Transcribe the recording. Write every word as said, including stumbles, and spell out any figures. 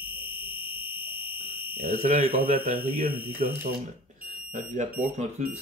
Ja, så kan det godt være, at batterierne de gør sådan, at når de har brugt noget tid.